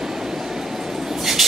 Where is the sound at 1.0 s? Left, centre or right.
Centre.